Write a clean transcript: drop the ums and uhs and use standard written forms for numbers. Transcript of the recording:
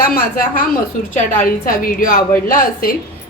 माझा हा मसूरच्या डाळीचा व्हिडिओ आवडला असेल.